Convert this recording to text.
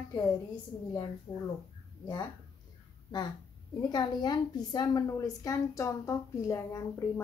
Dari 90 ya. Nah, ini kalian bisa menuliskan contoh bilangan prima.